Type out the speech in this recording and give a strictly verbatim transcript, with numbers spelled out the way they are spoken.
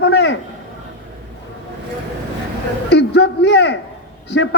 ইজ্জত নিয়ে সে।